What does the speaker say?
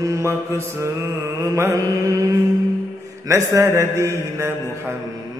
مكسر من نصر دين محمد.